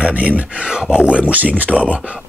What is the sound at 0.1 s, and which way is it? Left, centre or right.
Speech, right.